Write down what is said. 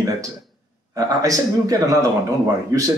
That I said we'll get another one, don't worry. You said